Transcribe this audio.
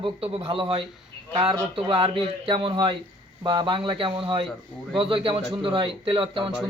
বক্তব্য ভালো হয়, কার বক্তব্য আরবি কেমন হয় বা বাংলা কেমন হয়, গজল কেমন সুন্দর হয়, তেলাওয়াত কেমন সুন্দর।